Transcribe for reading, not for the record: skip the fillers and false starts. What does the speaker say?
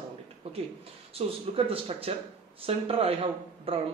Around it. Okay, so look at the structure. Center I have drawn.